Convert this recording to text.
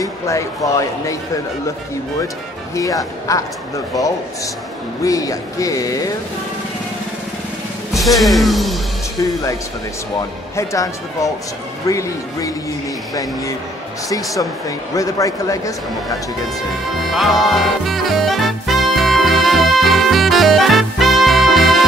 Play by Nathan Lucky Wood here at the Vaults. We give two legs for this one. Head down to the Vaults, really, really unique venue. See something. We're the Break-A-Leggers, and we'll catch you again soon. Bye.